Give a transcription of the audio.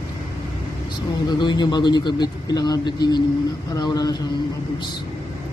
So gagawin nyo bago nyo kabit, kailangan bleedingan nyo muna para wala na siyang bubbles.